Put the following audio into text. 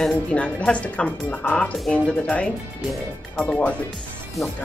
And, you know, it has to come from the heart at the end of the day. Yeah, otherwise it's not going.